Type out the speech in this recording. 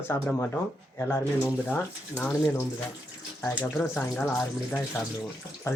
சாப்பிட மாட்டோம். எல்லாருமே நோன்பு தான், நானுமே நோன்பு தான். அதுக்கப்புறம் சாயங்காலம் 6 மணி தான் சாப்பிடுவோம்.